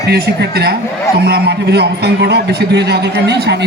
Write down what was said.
প্রিয় শিক্ষার্থীরা, তোমরা মাঠে ভিতরে অবস্থান করো, বেশি দূরে যাওয়া দরকার নেই। সামনে।